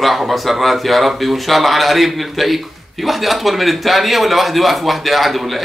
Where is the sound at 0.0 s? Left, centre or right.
Centre.